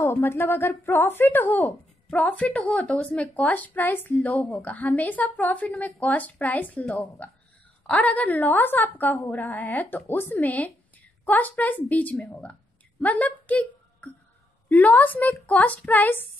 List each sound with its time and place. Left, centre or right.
0.0 s speech: left
2.0 s a woman's voice: centre